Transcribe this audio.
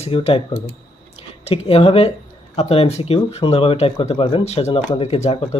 MCQ type করবেন। ঠিক এভাবে আপনারা এমসিকিউ সুন্দরভাবে টাইপ করতে পারবেন। সেজন্য আপনাদেরকে যা করতে